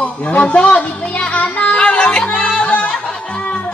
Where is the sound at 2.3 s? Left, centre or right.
Centre.